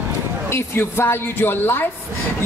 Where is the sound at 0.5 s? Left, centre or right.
Left.